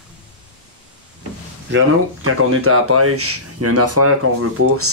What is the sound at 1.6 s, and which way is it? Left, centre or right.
Speech, right.